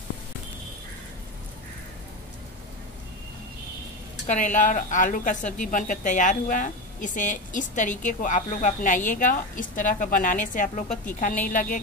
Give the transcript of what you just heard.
करेला और आलू का सब्जी बनकर तैयार हुआ। इसे इस तरीके को आप लोग अपनाइएगा। इस तरह का बनाने से आप लोग को तीखा नहीं लगेगा।